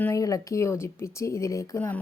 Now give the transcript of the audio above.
ഒന്ന് ഇളക്കി യോജിപ്പിച്ച് ഇതിലേക്ക്.